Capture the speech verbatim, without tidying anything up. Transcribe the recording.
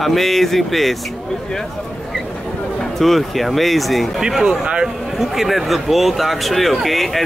Amazing place. Turkey, amazing. People are cooking at the boat actually, okay? And